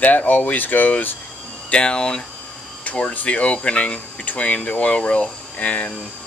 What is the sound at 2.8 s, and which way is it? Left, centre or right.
Speech, left.